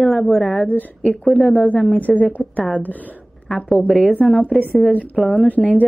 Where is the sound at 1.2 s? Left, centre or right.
Left.